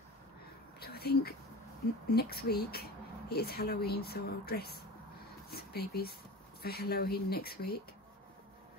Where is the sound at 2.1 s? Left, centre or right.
Left.